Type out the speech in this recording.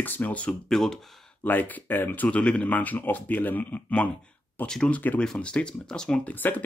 6 mil to build, like, to live in a mansion off BLM money. But you don't get away from the statement. That's one thing. Second